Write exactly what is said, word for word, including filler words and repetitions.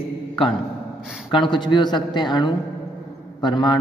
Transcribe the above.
कण। कण कुछ भी हो सकते हैं, अणु, परमाणु।